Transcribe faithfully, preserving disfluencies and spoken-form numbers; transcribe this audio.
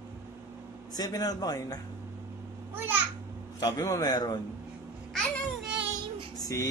Sino pinanood mo kanina? Wala. Sabi mo meron. Anong name? Si...